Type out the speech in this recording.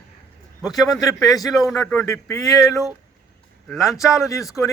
ముఖ్యమంత్రి పేషీలో ఉన్నటువంటి పిఏలు లంచాలు తీసుకొని.